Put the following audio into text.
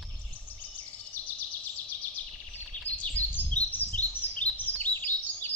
(no speech)